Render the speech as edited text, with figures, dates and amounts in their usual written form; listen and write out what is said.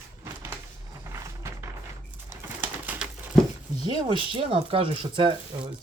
Є вощина, от кажуть, що це.